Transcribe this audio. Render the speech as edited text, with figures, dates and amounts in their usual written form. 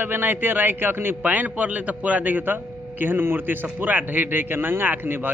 सब एनाहिते राखि के अखनी पानि पड़लै तऽ पूरा देखियौ तऽ केहन मूर्ति सब पूरा ढहि ढहि के नंगा अखनी भऽ।